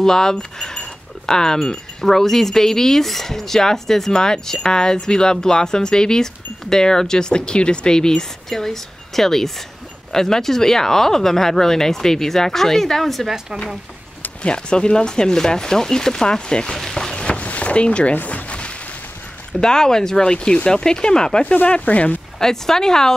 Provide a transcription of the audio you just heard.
Love Rosie's babies just as much as we love Blossom's babies. They're just the cutest babies. Tilly's. Tilly's. As much as, yeah, all of them had really nice babies, actually. I think that one's the best one, though. Yeah, Sophie loves him the best. Don't eat the plastic. It's dangerous. That one's really cute, though. Pick him up. I feel bad for him. It's funny how